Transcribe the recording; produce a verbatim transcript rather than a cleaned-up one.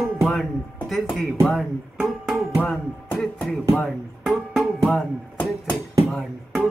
One three three one two two one three three one two two one three three one two.